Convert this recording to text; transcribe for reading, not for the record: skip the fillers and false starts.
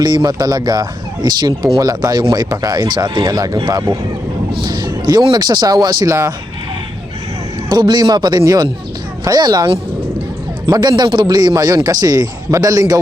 Problema talaga is yun pong wala tayong maipakain sa ating alagang pabo. Yung nagsasawa sila, problema pa rin yon. Kaya lang, magandang problema yon kasi madaling